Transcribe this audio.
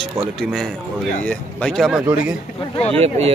Quality में। और ये भाई क्या भाव जोड़ी के? ये।